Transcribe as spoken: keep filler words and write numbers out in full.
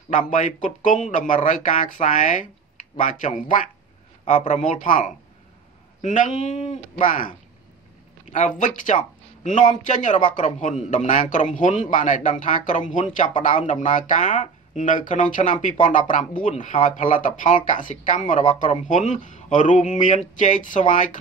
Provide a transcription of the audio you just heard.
ដើម្បីផ្គត់ផ្គង់តម្រូវការខ្សែបាទចង្វាក់ប្រមូលផល និងបាទវេចខ្ចប់នាំចេញរបស់ក្រុមហ៊ុន។ តំណាងក្រុមហ៊ុនបានឲ្យដឹងថា ក្រុមហ៊ុនចាប់ផ្ដើមដំណើរការនៅក្នុងឆ្នាំពីរពាន់ដប់ប្រាំបួន ហើយផលិតផលកសិកម្មរបស់ក្រុមហ៊ុនរួមមានចេក ស្វាយ។